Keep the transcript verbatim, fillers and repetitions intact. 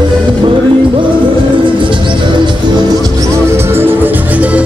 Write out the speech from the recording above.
Money, money.